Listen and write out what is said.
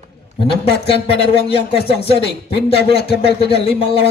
Menempatkan pada ruang yang kosong Sodik, pindah bola kembali ke 5 lawan.